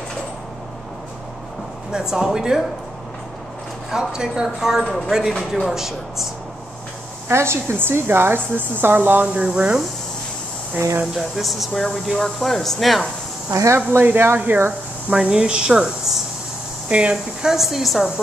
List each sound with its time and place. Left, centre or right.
1.9 s speech: centre
3.9 s speech: centre
7.2 s speech: right
7.7 s speech: right
9.3 s speech: centre
11.1 s speech: centre
13.5 s speech: right
13.7 s speech: right
15.1 s speech: centre
16.9 s speech: centre